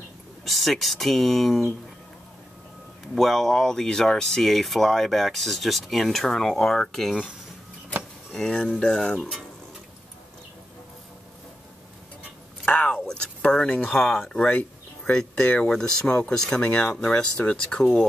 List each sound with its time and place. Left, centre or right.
0.5 s speech: centre
3.2 s speech: centre
8.3 s speech: centre
12.6 s a sound: left
13.0 s speech: centre
14.0 s speech: centre
14.4 s a sound: left
15.6 s speech: centre